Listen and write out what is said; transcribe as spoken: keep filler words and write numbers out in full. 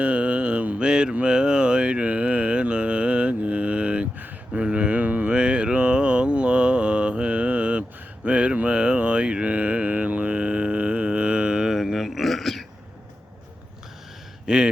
Verme ayrılık. Ölüm ver Allah'ım, verme ayrılık.